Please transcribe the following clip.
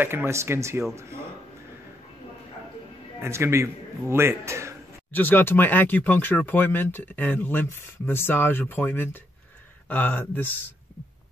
Second my skin's healed. And it's gonna be lit. Just got to my acupuncture appointment and lymph massage appointment. This